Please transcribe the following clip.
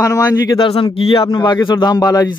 हनुमान जी के दर्शन किए आपने बागेश्वर धाम बालाजी।